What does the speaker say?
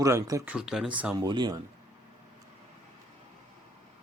Bu renkler Kürtlerin sembolü yani.